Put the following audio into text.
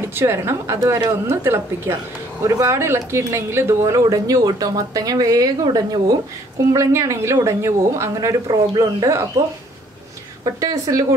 അടിച്ചു വരണം. അതുവരെ ഒന്ന് തിളപ്പിക്കുക. ഒരുപാട് ഇളക്കിയിട്ടുണ്ടെങ്കിൽ ഇതുപോലെ ഉടഞ്ഞു പോട്ടോ. മത്തങ്ങ വേഗം ഉടഞ്ഞു പോവും, കുമ്പളങ്ങ ആണെങ്കിലും ഉടഞ്ഞു പോവും. അങ്ങനെ ഒരു പ്രോബ്ലം ഉണ്ട്. അപ്പോൾ ഒറ്റ വിസിൽ.